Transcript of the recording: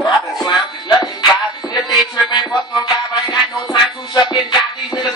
Poppin' slime, nothing five. If they trippin', fuck on five. I ain't got no time to shuck and jive. These niggas.